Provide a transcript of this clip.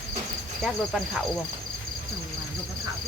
จักรถปั่นเขาบ่ จังหวะรถปลาขาว